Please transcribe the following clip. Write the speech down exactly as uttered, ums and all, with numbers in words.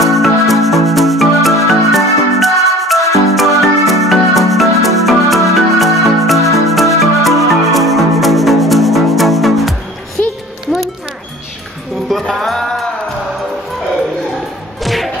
Sick montage. Wow!